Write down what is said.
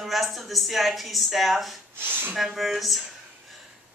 The rest of the CIP staff members.